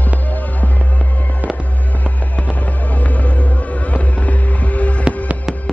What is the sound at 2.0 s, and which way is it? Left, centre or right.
Music, left.